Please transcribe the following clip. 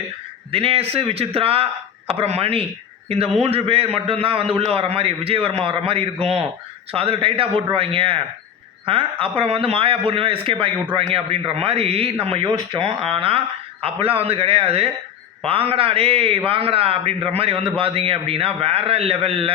தினேஷ், விசித்ரா, அப்புறம் மணி, இந்த 3 பேர் மட்டும்தான் வந்து உள்ளே வர மாதிரி, விஜயவர்மா வர மாதிரி இருக்கும். ஸோ அதில் டைட்டாக போட்டுருவாங்க. அப்புறம் வந்து மாயா பூர்ணிமா எஸ்கேப் ஆக்கி விட்ருவாங்க அப்படின்ற மாதிரி நம்ம யோசித்தோம். ஆனால் அப்போல்லாம் வந்து கிடையாது. வாங்கடா டேய் வாங்கடா அப்படின்ற மாதிரி வந்து பார்த்தீங்க அப்படின்னா வேறு லெவலில்.